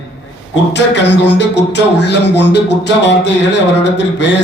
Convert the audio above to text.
குற்ற கண் கொண்டு, குற்ற உள்ளம் கொண்டு, குற்ற வார்த்தைகளை அவரிடத்தில் பேச.